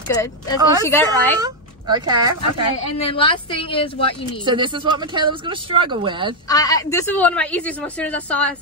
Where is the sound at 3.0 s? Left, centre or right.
Centre.